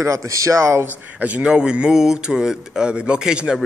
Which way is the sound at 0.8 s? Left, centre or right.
Right.